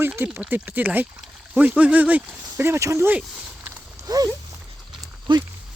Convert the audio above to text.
ยติดติดติดไหลเฮ้ยเฮ้ยเฮ้ยเฮ้ยไม่ได้ปลาช่อนด้วย เฮ้ย เฮ้ย